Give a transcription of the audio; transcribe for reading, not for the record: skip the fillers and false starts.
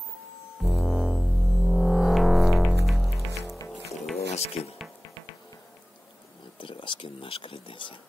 Матроскин. Матроскин наш крыденса.